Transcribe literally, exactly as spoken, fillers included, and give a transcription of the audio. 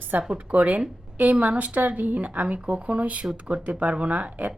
Support করেন। এই মানুষটার ঋণ আমি কখনোই শোধ করতে পারবো না। এত।